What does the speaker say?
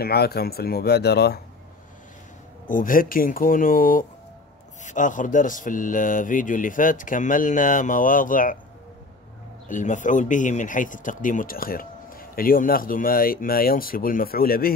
معاكم في المبادرة، وبهيك نكونوا في آخر درس في الفيديو اللي فات كملنا مواضع المفعول به من حيث التقديم والتأخير. اليوم ناخذ ما ينصب المفعول به.